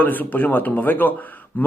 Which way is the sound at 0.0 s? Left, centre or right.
Left.